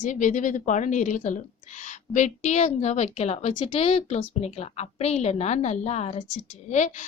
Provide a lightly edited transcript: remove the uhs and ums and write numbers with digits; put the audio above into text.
வெது வெதுப்பான நீரில் கழுவும். வெட்டி அங்கே வைக்கலாம், வச்சுட்டு க்ளோஸ் பண்ணிக்கலாம். அப்படி இல்லைன்னா நல்லா அரைச்சிட்டு.